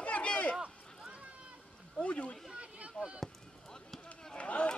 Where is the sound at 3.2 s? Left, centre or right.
Centre.